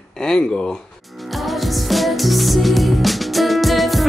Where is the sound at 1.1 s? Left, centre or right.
Centre.